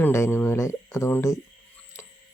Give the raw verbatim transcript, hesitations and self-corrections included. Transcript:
ഉണ്ടായിരുന്നു മേലെ, അതുകൊണ്ട്.